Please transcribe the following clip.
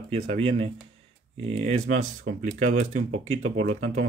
Pieza viene. Y es más complicado este un poquito, por lo tanto.